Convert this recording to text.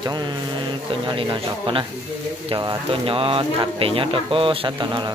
Coob tuaj nyob li no zov koj na. Cov tuaj nyob tham pem nyob rau puag sab tom no los.